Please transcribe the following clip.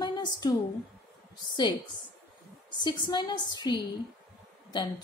Minus 2, 6, 6 minus 3, then.